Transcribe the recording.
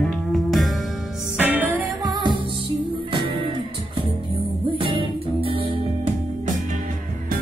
Somebody wants you to clip your wings.